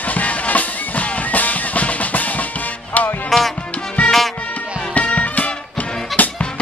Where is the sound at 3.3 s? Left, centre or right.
Centre.